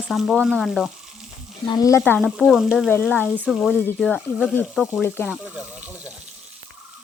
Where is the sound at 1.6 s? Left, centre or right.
Left.